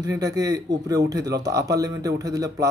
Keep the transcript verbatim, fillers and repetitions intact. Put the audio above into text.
ইনফিনিটিটাকে উপরে উঠে দিল, অর্থাৎ আপার লিমিটে উঠে দিলে প্লাস।